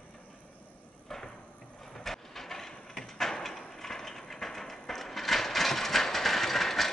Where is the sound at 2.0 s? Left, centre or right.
Centre.